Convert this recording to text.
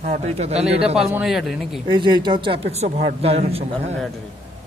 Heart এইটা। তাহলে এটা পালমোনারি আর্টারি নাকি? এই যে এটা হচ্ছে apex of heart দেয় অনেক সময়, হ্যাঁ।